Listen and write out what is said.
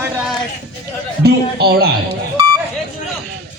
Do or die.